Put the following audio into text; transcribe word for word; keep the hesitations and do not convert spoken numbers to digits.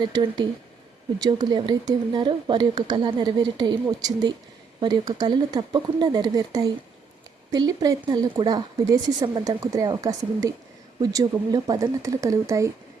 అటువంటి ఉద్యోగులు ఎవరైతే ఉన్నారో వారి యొక్క కళ నెరవేరే టైం వచ్చింది. వారి యొక్క కళలు తప్పకుండా నెరవేరుతాయి. పెళ్లి ప్రయత్నాల్లో కూడా విదేశీ సంబంధం కుదిరే అవకాశం ఉంది. ఉద్యోగంలో పదోన్నతులు కలుగుతాయి.